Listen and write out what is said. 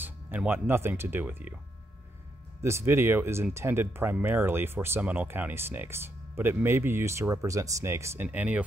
and want nothing to do with you. This video is intended primarily for Seminole County snakes, but it may be used to represent snakes in any of